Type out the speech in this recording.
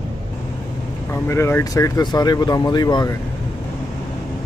ہاں، میرے رائٹ سائیڈ تے سارے بداماں دا ہی باغ ہے۔